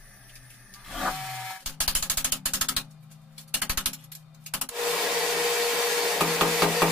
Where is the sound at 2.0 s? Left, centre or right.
Right.